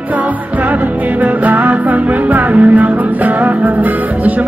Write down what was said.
เธอต้องมีเวลาฟังเรื่องราวยาวๆของเธอแต่ฉัน